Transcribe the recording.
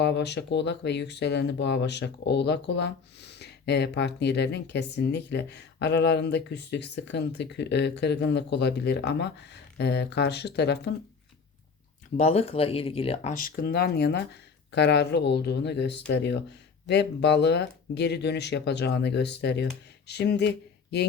Başak Oğlak ve yükseleni Boğa Başak Oğlak olan partnerlerin kesinlikle aralarında küslük, sıkıntı, kırgınlık olabilir ama karşı tarafın balıkla ilgili aşkından yana kararlı olduğunu gösteriyor ve balığa geri dönüş yapacağını gösteriyor. Şimdi.